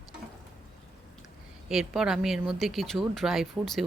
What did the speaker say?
এরপর আমি এর মধ্যে কিছু ড্রাই ফ্রুটস।